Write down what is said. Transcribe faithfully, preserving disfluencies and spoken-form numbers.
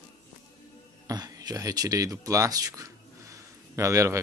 Ah, já retirei do plástico. Galera, vai.